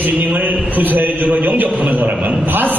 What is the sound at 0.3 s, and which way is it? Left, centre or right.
A man's voice, right.